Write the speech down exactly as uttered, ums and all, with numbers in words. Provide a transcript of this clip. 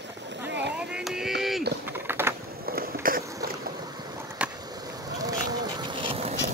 Wir haben ihn!